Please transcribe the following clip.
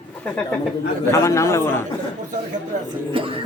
আমার নাম লাগবো না। প্রচারের ক্ষেত্রে আছে।